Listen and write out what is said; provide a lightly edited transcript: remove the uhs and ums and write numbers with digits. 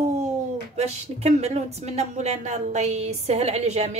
وباش نكمل ونتمنى مولانا الله يسهل على الجميع.